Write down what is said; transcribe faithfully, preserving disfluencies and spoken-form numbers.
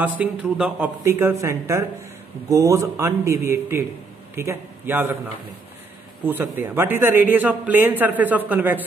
Passing through the optical center goes undeviated. ठीक है, याद रखना आपने, पूछ सकते हैं। What is the radius of plane surface of convex?